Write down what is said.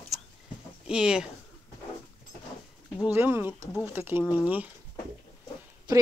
І був такий мені.